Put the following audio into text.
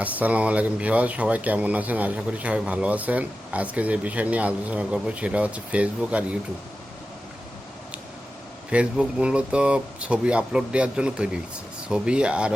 আসসালামু আলাইকুম ভিউয়ার, সবাই কেমন আছেন? আশা করি সবাই ভালো আছেন। আজকে যে বিষয় নিয়ে আলোচনা করব সেটা হচ্ছে ফেসবুক আর ইউটিউব। ফেসবুক মূলত ছবি আপলোড দেওয়ার জন্য তৈরি হয়েছে। ছবি আর